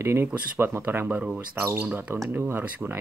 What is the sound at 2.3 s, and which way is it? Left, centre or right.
Speech, right.